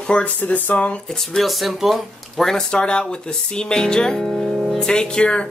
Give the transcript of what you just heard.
Chords to this song, it's real simple. We're gonna start out with the C major. Take your